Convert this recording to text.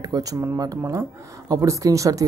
పెట్టుకోవచ్చు అనమాట మనం. అప్పుడు స్క్రీన్ షాట్.